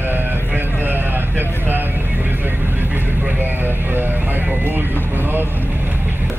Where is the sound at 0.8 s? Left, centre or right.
Right.